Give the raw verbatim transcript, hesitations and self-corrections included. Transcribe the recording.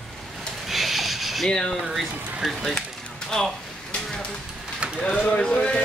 Me and Alan are racing for first place right now. Oh. Yeah, sorry, sorry.